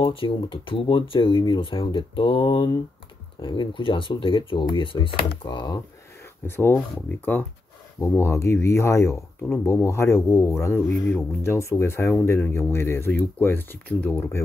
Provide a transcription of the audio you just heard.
지금부터 두 번째 의미로 사용됐던, 자, 여기는 굳이 안 써도 되겠죠. 위에 써 있으니까. 그래서 뭡니까? 뭐뭐 하기 위하여 또는 뭐뭐 하려고 라는 의미로 문장 속에 사용되는 경우에 대해서 6과에서 집중적으로 배우고.